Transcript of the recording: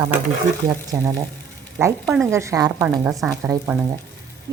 Viji tape சேனலை like பண்ணுங்கள், share பண்ணுங்கள், சப்ஸ்கிரைப் பண்ணுங்கள்.